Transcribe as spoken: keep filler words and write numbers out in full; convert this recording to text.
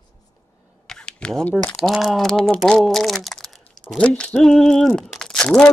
Number five on the board, Grayson.